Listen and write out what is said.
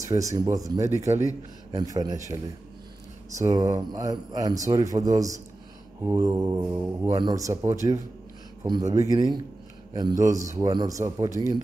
Facing both medically and financially. So I'm sorry for those who are not supportive from the beginning and those who are not supporting.